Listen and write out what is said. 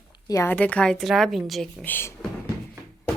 Yade kaydırağa binecekmiş.